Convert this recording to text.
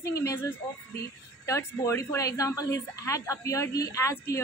Images of the Tut's body, for example, his head appeared as clear.